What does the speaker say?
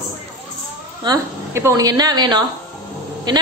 இப்போ உனக்கு என்ன வேணும்? என்ன?